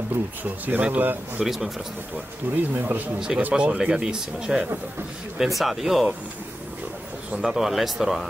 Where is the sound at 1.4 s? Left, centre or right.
Centre.